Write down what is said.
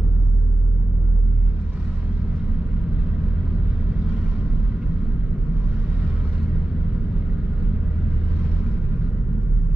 (no speech)